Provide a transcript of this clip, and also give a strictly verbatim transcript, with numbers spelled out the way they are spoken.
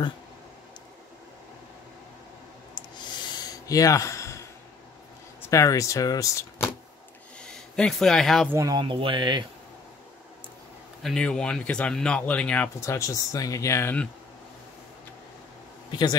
Yeah, this battery's toast. Thankfully, I have one on the way. A new one, because I'm not letting Apple touch this thing again. Because